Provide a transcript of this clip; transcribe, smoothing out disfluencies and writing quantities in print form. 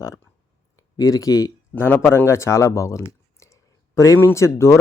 వీరికి ధనపరంగా చాలా బాగుంది. ప్రేమించి దూరం.